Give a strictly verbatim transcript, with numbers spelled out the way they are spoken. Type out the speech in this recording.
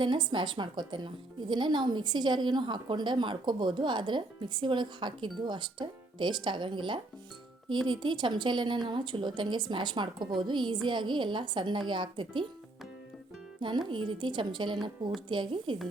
ಇದನ್ನು ಸ್ಮ್ಯಾಶ್ ಮಾಡ್ಕೋತೇನೆ ನಾವು. ಇದನ್ನು ನಾವು ಮಿಕ್ಸಿ ಜಾರಿಗೂ ಹಾಕ್ಕೊಂಡು ಮಾಡ್ಕೋಬೋದು, ಆದರೆ ಮಿಕ್ಸಿ ಒಳಗೆ ಹಾಕಿದ್ದು ಅಷ್ಟು ಟೇಸ್ಟ್ ಆಗಂಗಿಲ್ಲ. ಈ ರೀತಿ ಚಮಚಲೆನ ನಾವು ಚಲೋ ತಂಗೆ ಸ್ಮ್ಯಾಶ್ ಮಾಡ್ಕೋಬೋದು, ಈಸಿಯಾಗಿ ಎಲ್ಲ ಸಣ್ಣಗೆ ಆಗ್ತೈತಿ. ನಾನು ಈ ರೀತಿ ಚಮಚಲೆನ ಪೂರ್ತಿಯಾಗಿ ಇದನ್ನ.